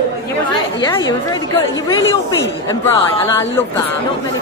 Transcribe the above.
You were really good. You're really upbeat and bright, and I love that. Not many.